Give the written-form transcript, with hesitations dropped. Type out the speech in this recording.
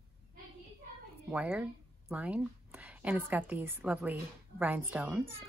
wire line, and it's got these lovely rhinestones.